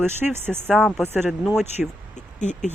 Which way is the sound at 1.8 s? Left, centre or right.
Centre.